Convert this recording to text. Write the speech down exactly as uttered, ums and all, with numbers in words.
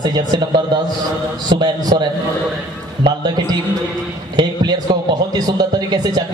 Jersey number दस Schuman Soren, Malda की team एक प्लेयर्स को बहुत ही सुंदर तरीके से।